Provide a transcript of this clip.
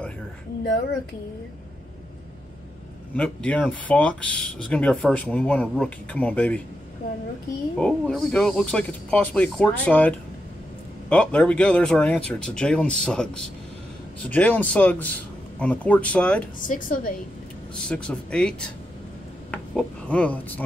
Here. No rookie. Nope. De'Aaron Fox is going to be our first one. We want a rookie. Come on, baby. One rookie. Oh, there we go. It looks like it's possibly a courtside. Oh, there we go. There's our answer. It's a Jalen Suggs. So Jalen Suggs on the court side. 6 of 8. 6 of 8. Whoop. Oh, that's not.